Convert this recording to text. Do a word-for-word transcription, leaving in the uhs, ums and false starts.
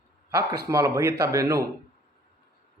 Ha Christmas bhai tabe no.